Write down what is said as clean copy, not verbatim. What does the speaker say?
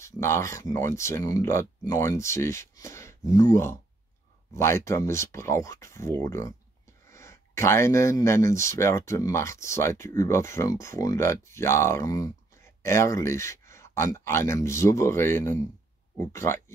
Nach 1990 nur weiter missbraucht wurde. Keine nennenswerte Macht seit über 500 Jahren ehrlich an einem souveränen Ukraine.